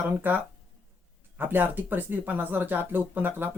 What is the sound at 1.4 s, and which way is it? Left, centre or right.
Speech, right.